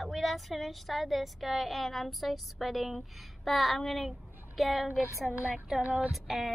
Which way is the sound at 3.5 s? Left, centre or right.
Centre.